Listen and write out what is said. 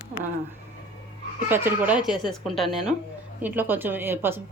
ఈ పచ్చడి కూడా చేసేసుకుంటాను నేను. దీంట్లో కొంచెం పసుపు.